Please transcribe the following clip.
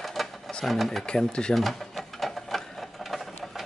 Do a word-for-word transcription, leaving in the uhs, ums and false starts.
Seinen erkenntlichen.